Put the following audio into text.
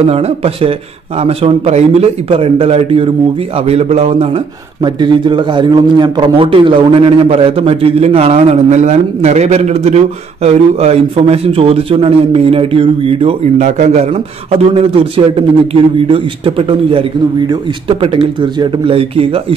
എന്നാണ്. പക്ഷേ ആമസോൺ പ്രൈമിൽ ഇപ്പോൾ റെന്റലായിട്ട് ഈ ഒരു മൂവി അവൈലബിൾ ആവുന്നതാണ്. മറ്റു രീതിയിലുള്ള കാര്യങ്ങളൊന്നും ഞാൻ പ്രൊമോട്ട് ചെയ്തില്ല, അതുകൊണ്ട് തന്നെയാണ് ഞാൻ പറയാത്തത്. മറ്റു രീതിയിലും കാണാവുന്നതാണ്. എന്നാലും നിറയെ പേരുടെ അടുത്തൊരു ഇൻഫർമേഷൻ ചോദിച്ചുകൊണ്ടാണ് ഞാൻ മെയിനായിട്ട് ഈ ഒരു വീഡിയോ ഉണ്ടാക്കാൻ കാരണം. അതുകൊണ്ട് തന്നെ തീർച്ചയായിട്ടും നിങ്ങൾക്ക് ഈ ഒരു വീഡിയോ ഇഷ്ടപ്പെട്ടെന്ന് വിചാരിക്കുന്നു. വീഡിയോ ഇഷ്ടപ്പെട്ടെങ്കിൽ തീർച്ചയായിട്ടും ലൈക്ക് ചെയ്യുക.